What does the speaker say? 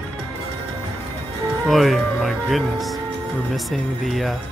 Oh my goodness. We're missing the